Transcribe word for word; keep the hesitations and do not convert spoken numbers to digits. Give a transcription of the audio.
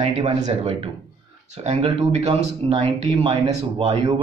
ninety minus z by two. So angle two becomes ninety minus y over.